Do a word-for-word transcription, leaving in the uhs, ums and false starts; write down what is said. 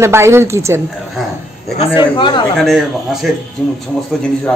বাইরের কিচেন। হ্যাঁ, এখানে এখানে বাঁশের সমস্ত জিনিস।